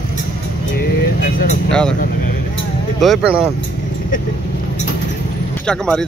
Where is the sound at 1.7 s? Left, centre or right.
Centre.